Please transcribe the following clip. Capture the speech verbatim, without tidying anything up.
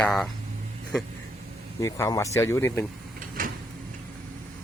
มีความหวาดเสียวอยู่นิดนึง